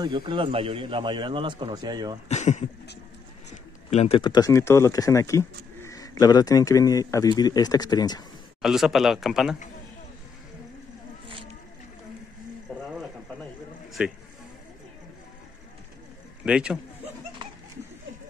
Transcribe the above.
Yo creo que la mayoría no las conocía yo. La interpretación y todo lo que hacen aquí, la verdad tienen que venir a vivir esta experiencia. ¿Alusa para la campana? Cerraron la campana ahí, ¿verdad? Sí. De hecho.